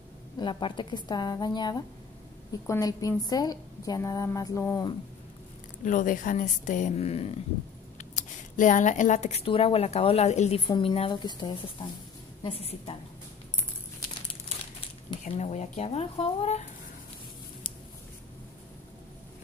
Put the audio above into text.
La parte que está dañada, y con el pincel ya nada más lo dejan, le dan la textura o el acabado, el difuminado que ustedes están necesitando. Déjenme, voy aquí abajo ahora.